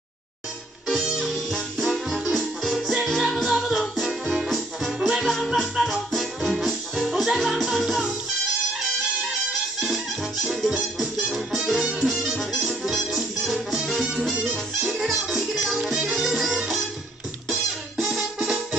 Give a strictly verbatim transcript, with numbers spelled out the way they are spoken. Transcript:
(no speech)